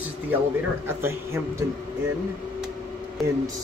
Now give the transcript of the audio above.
This is the elevator at the Hampton Inn in